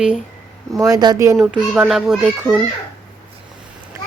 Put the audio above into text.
ময়দা দিয়ে নুডলস বানাবো, দেখুন।